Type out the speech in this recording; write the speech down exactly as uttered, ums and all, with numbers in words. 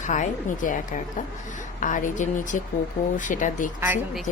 খায় নিজে একা একা। আর এই যে নিচে কোকো সেটা দেখছে।